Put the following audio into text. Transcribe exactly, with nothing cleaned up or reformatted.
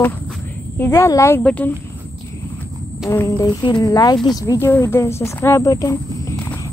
Hit that like button, and if you like this video, hit the subscribe button.